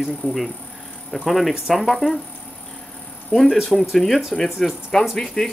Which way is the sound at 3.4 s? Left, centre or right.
Centre.